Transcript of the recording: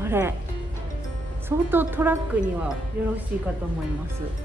これ相当トラックにはよろしいかと思います。